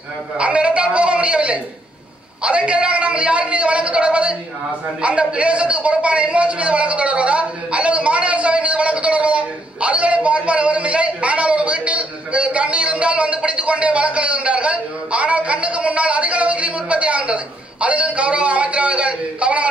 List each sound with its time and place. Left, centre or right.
0.4 s a man's voice: right